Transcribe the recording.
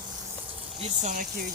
Bir sonraki